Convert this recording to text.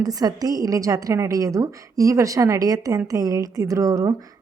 ಸತಿ ಇಲ್ಲಿ ಜಾತ್ರೆ ನಡೆಯೋದು. ಈ ವರ್ಷ ನಡೆಯುತ್ತೆ ಅಂತ ಹೇಳ್ತಿದ್ರು ಅವರು.